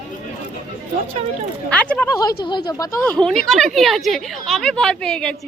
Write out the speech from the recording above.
আচ্ছা বাবা, হয়েছে হয়েছে, তো উনি করা কি আছে, আমি ভয় পেয়ে গেছি।